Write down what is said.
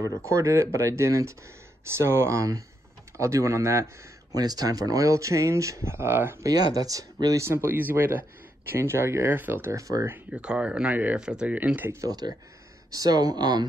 I would have recorded it, but I didn't. So I'll do one on that when it's time for an oil change. But yeah, that's really simple, easy way to change out your air filter for your car, or not your air filter, your intake filter. So